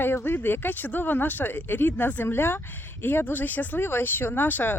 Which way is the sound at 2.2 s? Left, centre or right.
Left.